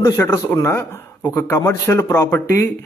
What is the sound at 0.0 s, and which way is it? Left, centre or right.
A man's voice, left.